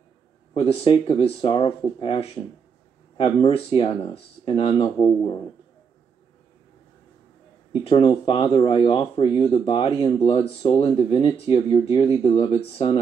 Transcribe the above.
For the sake of his sorrowful passion, have mercy on us and on the whole world. Eternal Father, I offer you the body and blood, soul and divinity of your dearly beloved Son,